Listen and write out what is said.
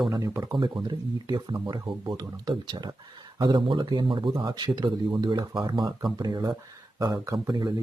ನೀವು ಪಡ್ಕೊಬೇಕು ಅಂದರೆ ETF ನಮ್ಮವರೇ ಹೋಗ್ಬೋದು ಅನ್ನೋಂಥ ವಿಚಾರ. ಅದರ ಮೂಲಕ ಏನು ಮಾಡ್ಬೋದು, ಆ ಕ್ಷೇತ್ರದಲ್ಲಿ ಒಂದು ವೇಳೆ ಫಾರ್ಮಾ ಕಂಪನಿಗಳಲ್ಲಿ.